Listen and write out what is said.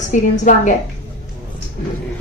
Experience. வாங்க.